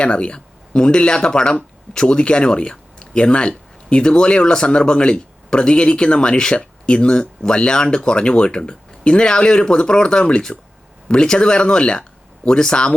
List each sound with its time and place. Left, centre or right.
0.0 s speech: centre